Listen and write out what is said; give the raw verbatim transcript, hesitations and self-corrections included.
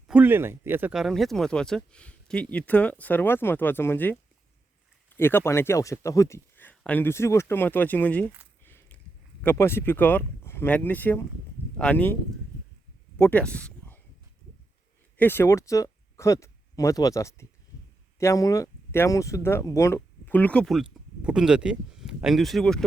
फुलले नाही. याचं कारण हेच महत्त्वाचं की इथं सर्वात महत्त्वाचं म्हणजे एका पाण्याची आवश्यकता होती. आणि दुसरी गोष्ट महत्त्वाची म्हणजे कपाशी पिकावर मॅग्नेशियम आणि पोटॅश हे शेवटचं खत महत्त्वाचं असते. त्यामुळं त्यामुळंसुद्धा बोंड फुलकं फुल फुटून जाते. आणि दुसरी गोष्ट.